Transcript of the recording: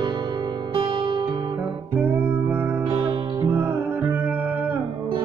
Kau telah merawat.